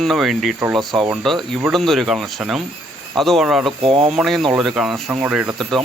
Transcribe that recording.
വേണ്ടിയിട്ടുള്ള സൗണ്ട് ഇവിടുന്ന് ഒരു കണക്ഷനും അതുകൊണ്ടാണ് കോമണിൽ നിന്നുള്ളൊരു കണക്ഷൻ കൂടെ എടുത്തിട്ട്.